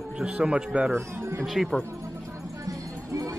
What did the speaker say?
Which is so much better and cheaper.